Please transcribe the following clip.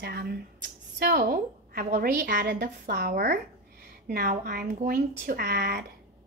So I've already added the flour. Now I'm going to add